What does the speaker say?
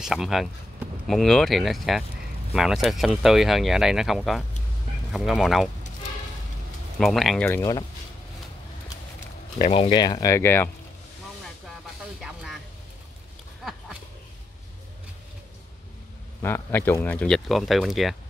Sậm hơn. Môn ngứa thì nó sẽ màu nó sẽ xanh tươi hơn, và ở đây nó không có màu nâu. Môn nó ăn vô thì ngứa lắm. Để môn ghê, ghê không? Môn này bà Tư chồng nè. Đó, ở chuồng vịt của ông Tư bên kia.